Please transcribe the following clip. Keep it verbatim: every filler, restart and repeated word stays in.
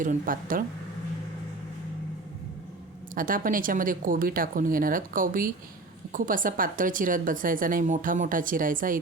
चिरून पातळ. आता आपण याच्यामध्ये कोबी टाकून घेणार आहोत. कोबी खूप असा पातळ चिरत बसायचा नाही, मोठा मोठा चिरायचा.